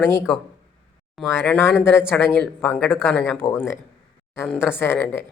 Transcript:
തുടങ്ങിക്കോ. മരണാനന്തര ചടങ്ങിൽ പങ്കെടുക്കാനാണ് ഞാൻ പോകുന്നത്, ചന്ദ്രസേനന്റെ.